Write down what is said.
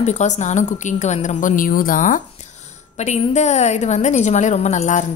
Because நானும் குக்கிங்க்கு வந்து ரொம்ப நியூ தான். பட் இந்த இது வந்து நிஜமாலே ரொம்ப நல்லா இருந்துச்சு.